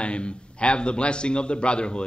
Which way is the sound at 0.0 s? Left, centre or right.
Left.